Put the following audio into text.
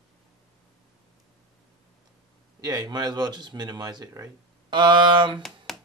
Yeah, you might as well just minimize it, right?